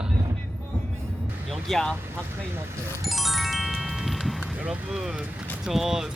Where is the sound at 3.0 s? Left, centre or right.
Centre.